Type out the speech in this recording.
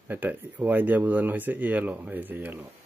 এটা ওয়াই দিয়ে বোঝানো হয়েছে ইয়েলো, এই যে ইয়েলো।